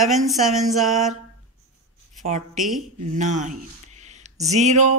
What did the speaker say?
7 sevens are 49. 0.